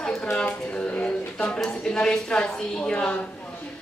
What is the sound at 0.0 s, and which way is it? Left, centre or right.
Speech, centre.